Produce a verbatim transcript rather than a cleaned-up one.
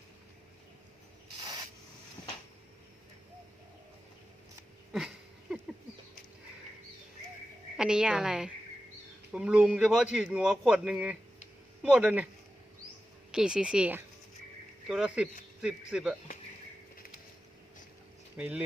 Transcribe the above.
อันนี้ยาอะไร บำรุงเฉพาะฉีดงัวขวดหนึ่งไงหมดเลยเนี่ย กี่ซีซีอะ ตัวละสิบสิบสิบอะไม่เหลือ